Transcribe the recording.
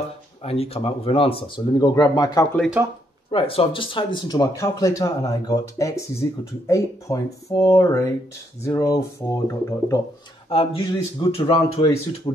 And you come out with an answer. So let me go grab my calculator. Right, so I've just typed this into my calculator and I got x is equal to 8.4804 dot dot dot. Usually it's good to round to a suitable